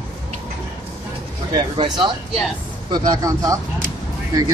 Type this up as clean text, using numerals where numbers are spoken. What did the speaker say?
Okay, everybody saw it? Yes. Put it back on top. And get